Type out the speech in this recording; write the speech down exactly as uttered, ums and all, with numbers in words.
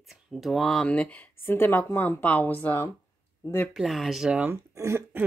Doamne, suntem acum în pauză de plajă.